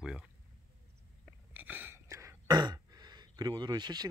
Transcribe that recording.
고요. 그리고 오늘은 실시간.